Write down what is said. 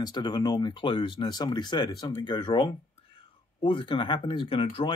Instead of a normally closed. And as somebody said, if something goes wrong, all that's going to happen is you're going to drive.